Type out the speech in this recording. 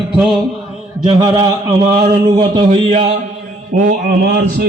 যাহারা আমার অনুগত হইয়া ও আমার।